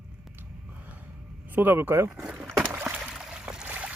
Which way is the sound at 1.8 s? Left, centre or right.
Right.